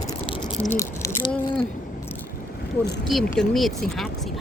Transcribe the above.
นี่เบิ่ง พุ่น กิ้มจนมีดสิหักสิ